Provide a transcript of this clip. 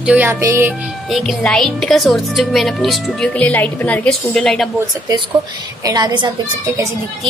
जो यहाँ पे ये एक लाइट का सोर्स है जो कि मैंने अपनी स्टूडियो के लिए लाइट बना रखी है, स्टूडियो लाइट आप बोल सकते हैं इसको। एंड आगे से आप देख सकते हैं कैसी दिखती है।